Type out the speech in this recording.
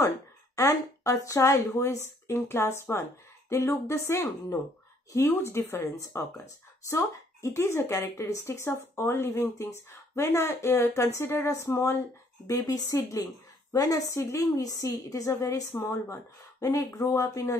And a child who is in class 1, they look the same? No. Huge difference occurs. So it is a characteristics of all living things. When I consider a small baby seedling, when a seedling we see, it is a very small one. When it grow up in a